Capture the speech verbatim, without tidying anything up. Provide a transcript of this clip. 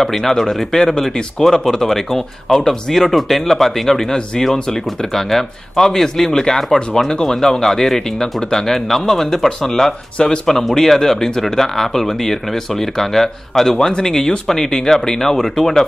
அப்படின்னா அதோட ரிப்பேரபிலிட்டி ஸ்கோரை பொறுத்த வரைக்கும் out of zero to டென்ல பாத்தீங்க அப்படின்னா ஜீரோன்னு சொல்லி கொடுத்துருக்காங்க. ஆப்வியஸ்லி உங்களுக்கு ஏர்பாட்ஸ் ஒன்னுக்கும் வந்து அவங்க அதே ரேட்டிங் தான் கொடுத்தாங்க. நம்ம வந்து பர்சனலா சர்வீஸ் பண்ண முடியாது அப்படின்னு சொல்லிட்டு தான் ஆப்பிள் வந்து ஏற்கனவே சொல்லியிருக்காங்க. அது ஒன்ஸ் நீங்க யூஸ் பண்ணிட்டீங்க அப்படின்னா ஒரு டூ அண்ட்